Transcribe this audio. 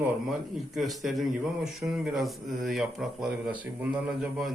Normal ilk gösterdiğim gibi ama şunun biraz yaprakları biraz şey. Bunların acaba